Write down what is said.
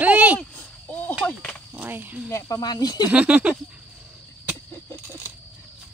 เฮ้ย โอ้ย โอ้ย นี่แหละประมาณนี้